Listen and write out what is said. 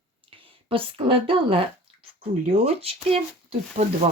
Поскладала в кульочки, тут по два.